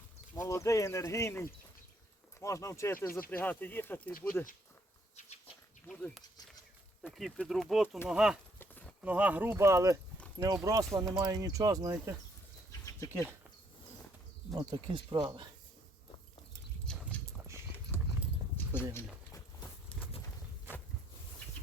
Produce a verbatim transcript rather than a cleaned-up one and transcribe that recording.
Молодий, енергійний. Можна вчити запрягати, їхати і буде, буде такий під роботу. Нога, нога груба, але не обросла, немає нічого, знаєте. Такі, ну, такі справи. Подивлю.